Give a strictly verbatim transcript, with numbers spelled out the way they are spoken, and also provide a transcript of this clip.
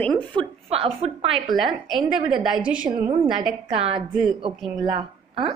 Food food பைப்பில் எந்த வித டைஜஷனும் நடக்காது, ஓகேங்களா? ஆ.